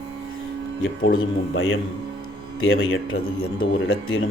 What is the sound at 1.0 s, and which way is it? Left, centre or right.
Speech, left.